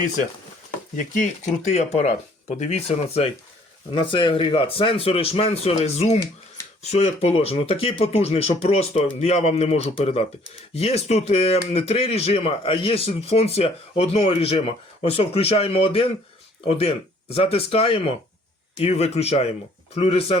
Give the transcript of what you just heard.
Дивіться, який крутий апарат. Подивіться на цей агрегат. Сенсори, шменсори, зум. Все як положено. Такий потужний, що просто я вам не можу передати. Є тут три режими, а є тут функція одного режиму. Ось включаємо один, один, затискаємо і виключаємо. Флюоресцент.